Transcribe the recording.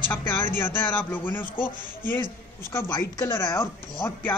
अच्छा प्यार दिया था यार आप लोगों ने उसको। ये उसका वाइट कलर आया और बहुत प्यार।